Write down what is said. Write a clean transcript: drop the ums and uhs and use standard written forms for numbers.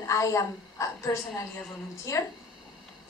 I am personally a volunteer.